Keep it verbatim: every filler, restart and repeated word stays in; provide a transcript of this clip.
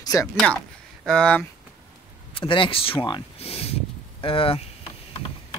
So now, um, the next one. Uh,